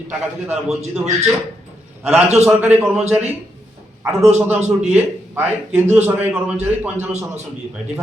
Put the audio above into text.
টাকা থেকে তারা বঞ্চিত হয়েছে। রাজ্য সরকারি কর্মচারী 18% ডিএ পায়, কেন্দ্রীয় সরকারি কর্মচারী 55% ডিএ পায়।